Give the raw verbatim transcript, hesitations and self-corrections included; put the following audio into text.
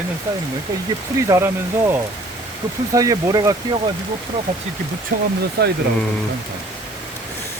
매년 쌓이는 거예요. 그러니까 이게 풀이 자라면서 그 풀 사이에 모래가 끼어가지고 풀하고 같이 이렇게 묻혀가면서 쌓이더라고요. 음. 항상.